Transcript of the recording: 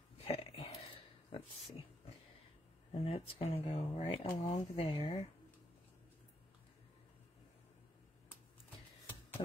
Okay, let's see. And it's going to go right along there.